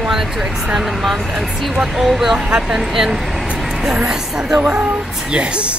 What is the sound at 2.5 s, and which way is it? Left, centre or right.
Speech, centre.